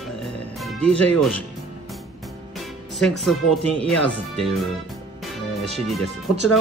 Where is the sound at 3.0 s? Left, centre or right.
Centre.